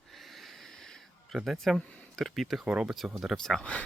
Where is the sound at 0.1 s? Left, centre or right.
Centre.